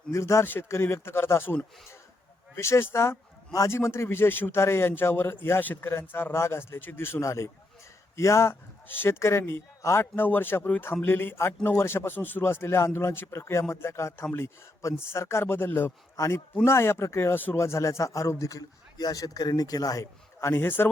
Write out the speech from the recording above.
निर्धार शेतकरी व्यक्त करत असून विशेषतः माजी मंत्री विजय शिवतारे यांच्यावर या शेतकऱ्यांचा राग असल्याचे दिसून आले. या शेतकऱ्यांनी 8-9 वर्षापूर्वी थांबलेली, 8-9 वर्षापासून सुरू असलेल्या आंदोलनाची प्रक्रिया मधल्या काळात थांबली, पण सरकार बदललं आणि पुन्हा या प्रक्रियेला सुरुवात झाल्याचा आरोप देखील या शेतकऱ्यांनी केला आहे. आणि हे सर्व.